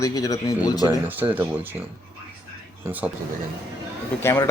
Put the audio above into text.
দেখি যেটা তুমি বলছিলে। ব্রাইটনেসটা যেটা বলছিলাম, সবচেয়ে দেখে নিন। একটু ক্যামেরাটা।